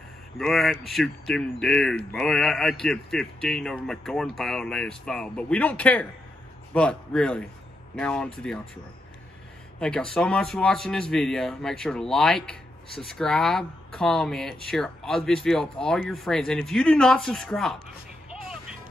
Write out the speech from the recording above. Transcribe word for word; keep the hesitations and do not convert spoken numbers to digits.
Go out and shoot them deers, boy. I, I killed fifteen over my corn pile last fall. But we don't care. But really, now on to the outro. Thank y'all so much for watching this video. Make sure to like, subscribe, comment, share all this video with all your friends. And if you do not subscribe,